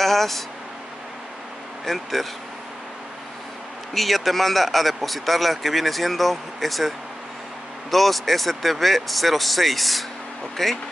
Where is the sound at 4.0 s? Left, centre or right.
Centre.